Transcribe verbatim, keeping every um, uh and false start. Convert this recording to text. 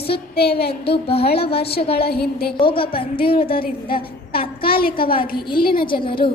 ಸುತ್ತೇವೆಂದು ಬಹಳ ವರ್ಷಗಳ ಹಿಂದೆ ರೋಗ ಬಂದಿರುವುದರಿಂದ ತಾತ್ಕಾಲಿಕವಾಗಿ ಇಲ್ಲಿನ ಜನರು.